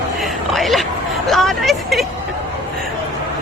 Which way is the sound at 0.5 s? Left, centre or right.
Centre.